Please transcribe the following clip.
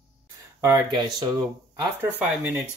Alright guys, so after 5 minutes,